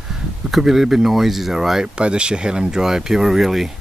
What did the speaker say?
It could be a little bit noisy, all right, by the Chehalem Drive. People really